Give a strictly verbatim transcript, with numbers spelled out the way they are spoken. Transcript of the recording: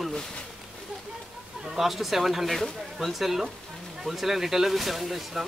Cost seven hundred హోల్సేల్లో, wholesale and రిటైల్లో మీకు సెవెన్లో ఇస్తున్నాం.